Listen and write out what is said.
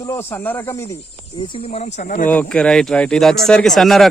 ఇందులో సన్న రకం ఇది వేసింది మనం సన్న రకం. Okay, right. ఇది వచ్చేసరికి సన్న.